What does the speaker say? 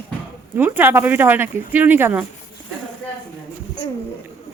ধুর, চা ভাপা পিঠা হয় নাকি? চিরুনি কেন?